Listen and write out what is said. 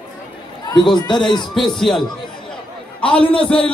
Because Dada is special. Aluna say.